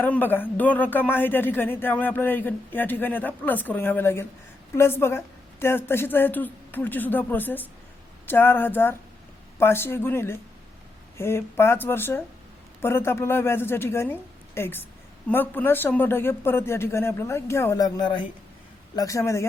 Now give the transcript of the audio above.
कारण बघा, दोन रक्कम आहे त्या ठिकाणी, त्यामुळे आपल्याला या ठिकाणी आता प्लस करून घ्यावे लागेल. प्लस बघा, त्या तशीच आहे तू पुढची सुद्धा प्रोसेस. 4500 गुणिले हे 5 वर्ष, परत आपल्याला व्याजाच्या ठिकाणी एक्स, मग पुन्हा 100% परत या ठिकाणी आपल्याला घ्यावं लागणार आहे. लक्षामध्ये घ्या.